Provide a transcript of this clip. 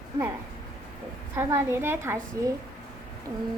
네. 사다리를 다시.